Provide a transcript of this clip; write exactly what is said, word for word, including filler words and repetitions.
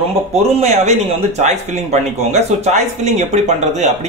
ரொம்ப பொறுமையாவே நீங்க வந்து சாய்ஸ் ஃபில்லிங் பண்ணிக்கோங்க. So choice filling எப்படி பண்றது அப்படி.